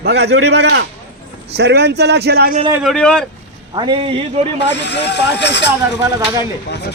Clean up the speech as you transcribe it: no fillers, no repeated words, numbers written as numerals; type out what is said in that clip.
बघा जोडी बघा, सर्वांचं लक्ष लागलेलं आहे जोडीवर. आणि ही जोडी मागितली 65,000 रुपयाला दादांनी.